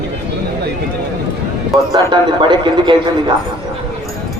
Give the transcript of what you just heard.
వద్దంటుంది, పడే కిందికి అవుతుంది ఇక.